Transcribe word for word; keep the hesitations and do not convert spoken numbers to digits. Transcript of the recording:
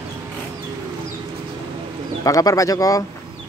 Apa kabar, Pak Joko?